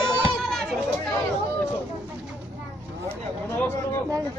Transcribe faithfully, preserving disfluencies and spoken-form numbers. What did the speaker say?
Dale.